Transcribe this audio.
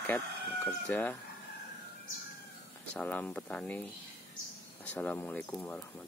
Bekerja. Salam petani. Assalamualaikum warahmatullahi.